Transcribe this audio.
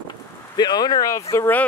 The owner of the road.